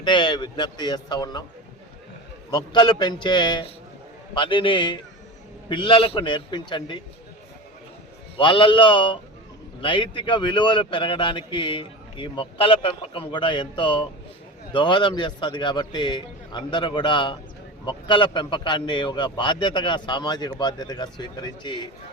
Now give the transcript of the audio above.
అంటే విజ్ఞప్తి చేస్తూ ఉన్నాం, మొక్కలు పెంచే పనిని పిల్లలకు నేర్పించండి. వాళ్ళల్లో నైతిక విలువలు పెరగడానికి ఈ మొక్కల పెంపకం కూడా ఎంతో దోహదం చేస్తుంది. కాబట్టి అందరూ కూడా మొక్కల పెంపకాన్ని ఒక బాధ్యతగా, సామాజిక బాధ్యతగా స్వీకరించి.